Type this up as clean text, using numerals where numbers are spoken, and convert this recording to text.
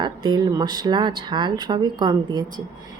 তেল মশলা ঝাল সবই কম দিয়েছি।